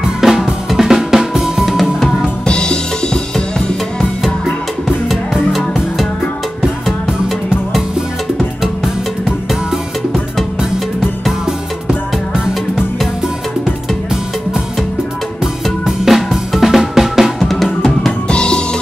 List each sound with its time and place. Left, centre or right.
0.0 s drum kit: centre
2.4 s drum kit: centre
4.8 s music: centre
8.4 s music: centre
15.8 s drum kit: centre
17.8 s drum: centre